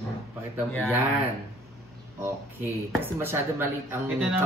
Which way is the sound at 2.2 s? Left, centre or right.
Centre.